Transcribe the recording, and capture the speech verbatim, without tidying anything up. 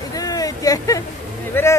ഇത് ഇവരെ.